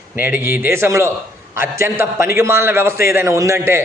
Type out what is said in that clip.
నేడు ఈ దేశంలో అత్యంత పనికిమాలిన వ్యవస్థ ఏదైనా ఉందంటే.